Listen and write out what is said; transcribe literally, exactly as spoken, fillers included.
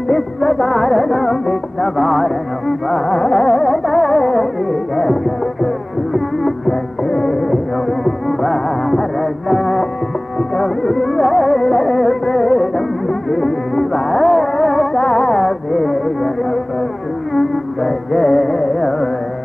విశ్వకారణం విఘ్నవారణం వారణ.